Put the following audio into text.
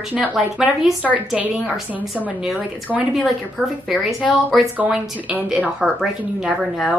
Like, whenever you start dating or seeing someone new, like, it's going to be like your perfect fairy tale, or it's going to end in a heartbreak and you never know.